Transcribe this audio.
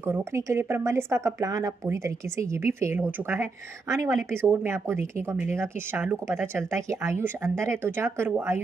को रोकने के लिए, पर मलिश्का का प्लान अब पूरी तरीके से ये भी फेल हो चुका है। आने वाले एपिसोड में आपको देखने को मिलेगा कि शालू को पता चलता है कि आयुष अंदर है, तो जाकर वो आयुष।